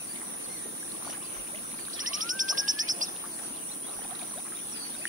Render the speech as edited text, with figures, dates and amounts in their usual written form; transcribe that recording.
(no speech)